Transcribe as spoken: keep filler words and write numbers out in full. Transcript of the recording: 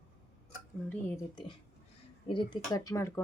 ನೋಡಿ, ಈ ರೀತಿ ಈ ರೀತಿ ಕಟ್ ಮಾಡ್ಕೊಂಡು.